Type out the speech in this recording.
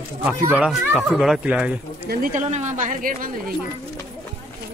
काफ़ी बड़ा किला है ये। जल्दी चलो ना, वहाँ बाहर गेट बंद हो जाएगी।